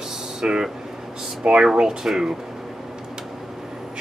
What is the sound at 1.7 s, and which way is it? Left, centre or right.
Speech, centre.